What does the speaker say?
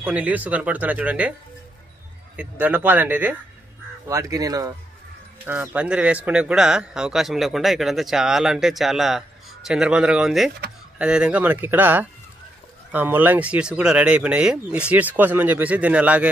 కొన్ని లీవ్స్ కనపడుతున్నాయి చూడండి. ఇది దొండపాదండి ఇది. వాటికి నేను పందిరి వేసుకునే కూడా అవకాశం లేకుండా ఇక్కడంతా చాలా అంటే చాలా చంద్రబందరగా ఉంది. అదేవిధంగా మనకి ఇక్కడ ముల్లంగి సీడ్స్ కూడా రెడీ అయిపోయినాయి. ఈ సీడ్స్ కోసం అని చెప్పేసి దీన్ని అలాగే.